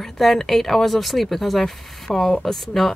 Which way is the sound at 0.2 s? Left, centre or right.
Centre.